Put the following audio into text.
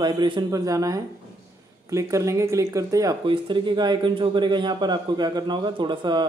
Vibration पर जाना है, क्लिक कर लेंगे। क्लिक करते ही आपको इस तरीके का आइकन शो करेगा। यहाँ पर आपको क्या करना होगा, थोड़ा सा